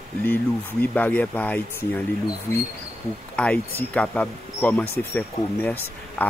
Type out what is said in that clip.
Li louvri baryè pa Ayiti an, li louvri pou Ayiti kapab kòmanse fè komès.